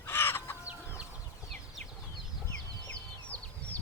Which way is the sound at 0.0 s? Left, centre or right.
Left.